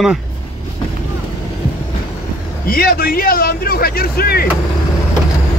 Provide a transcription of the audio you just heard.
Еду, еду, Андрюха, держи!